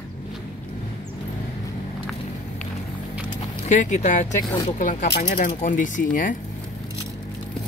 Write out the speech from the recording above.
Oke, kita cek untuk kelengkapannya dan kondisinya.